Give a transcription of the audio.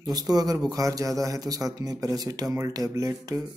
दोस्तों, अगर बुखार ज़्यादा है तो साथ में पैरासीटामोल टैबलेट।